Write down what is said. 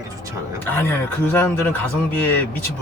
게 좋지 않아요? 아니, 그 사람들은 가성비에 미친.